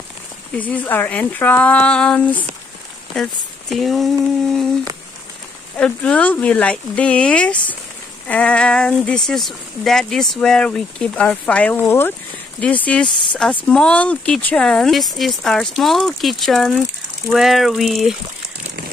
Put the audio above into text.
This is our entrance. Let's see. It will be like this, and that is where we keep our firewood. This is a small kitchen. This is our small kitchen where we